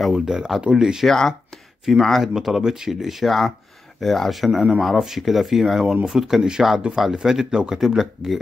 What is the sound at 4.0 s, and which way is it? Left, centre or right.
Speech, centre.